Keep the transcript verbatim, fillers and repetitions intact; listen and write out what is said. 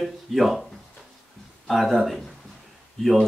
یا عدد.